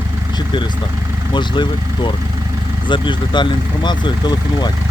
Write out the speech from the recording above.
400. Можливий торг. За більш детальну інформацію телефонувати.